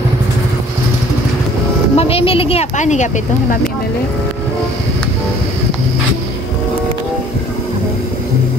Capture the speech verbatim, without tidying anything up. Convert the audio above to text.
Ma'am Emily gihap, ani gihap ito, Ma'am Emily.